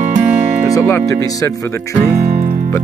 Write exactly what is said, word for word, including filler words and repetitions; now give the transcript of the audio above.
There's a lot to be said for the truth, but